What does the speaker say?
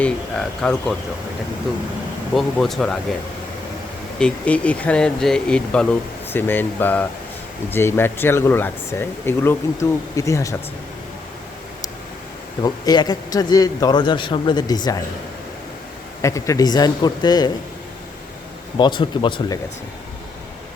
কারুকার্য, এটা কিন্তু বহু বছর আগের। এখানের যে ইট, বালু, সিমেন্ট বা যেই ম্যাটেরিয়ালগুলো লাগছে, এগুলো কিন্তু ইতিহাস আছে। এবং এই এক একটা যে দরজার সামনে যে ডিজাইন, এক একটা ডিজাইন করতে বছর কি বছর লেগেছে।